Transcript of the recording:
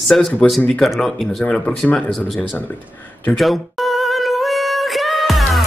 Sabes que puedes indicarlo y nos vemos la próxima en Soluciones Android. Chau, chau.